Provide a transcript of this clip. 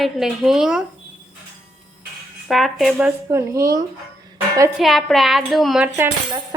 એટલે હિંગ, 5 table spoon હિંગ. પછી આપણે આદુ, મરચાં અને લસણ.